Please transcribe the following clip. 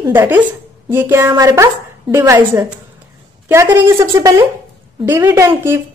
That is, ये क्या है हमारे पास, डिवाइजर। क्या करेंगे सबसे पहले, डिविडेंड की।